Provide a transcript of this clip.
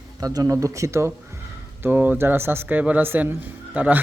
তার জন্য দুঃখিত। তো যারা সাবস্ক্রাইবার আছেন তারা।